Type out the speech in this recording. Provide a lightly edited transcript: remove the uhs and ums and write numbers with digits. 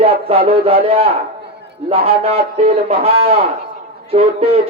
चालू झाल्या. लहानातील महान, छोटे.